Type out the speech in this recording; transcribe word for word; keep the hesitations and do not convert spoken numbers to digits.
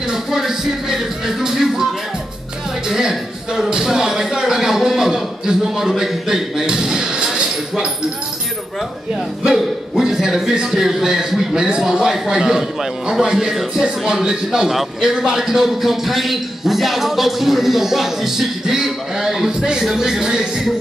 In the front of shit, man, and do music, man. Let's make it happen. Come on, man. I got one more. Just one more to make you think, man. Let's rock with it. Get him, bro. Yeah. Look, we just had a miscarriage last week, man. This is my wife right here. I'm right here at the testimony to let you know. Everybody can overcome pain. We y'all gonna go through it. We gonna rock this shit, you dig? I'm gonna stand up, nigga, man.